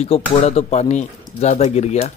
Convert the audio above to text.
को फोड़ा तो पानी ज़्यादा गिर गया।